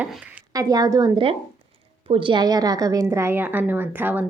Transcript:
ಅದು ಯಾವುದು ಅಂದರೆ ಪೂಜ್ಯಾಯ ರಾಘವೇಂದ್ರಾಯ ಅನ್ನುವಂಥ ಒಂದು.